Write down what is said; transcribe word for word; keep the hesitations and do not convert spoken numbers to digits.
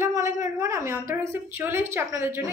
আসসালামু আলাইকুম এভরিওয়ান, আমি অন্তর হাসিব চলে এসেছি আপনাদের জন্য।